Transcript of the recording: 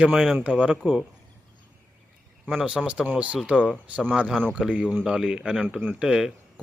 సాధ్యమైనంత వరకు మనం సమస్త మనుషులతో సమాధానం కలిగి ఉండాలి అని అంటున్నట్టే.